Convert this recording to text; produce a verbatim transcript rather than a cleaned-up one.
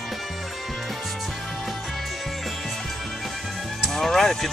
All right, if you'd